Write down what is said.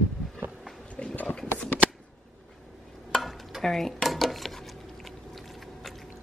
So you all can see. All right.